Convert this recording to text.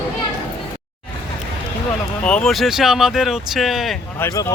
অবশেষে আমাদের হচ্ছে ভাইবা।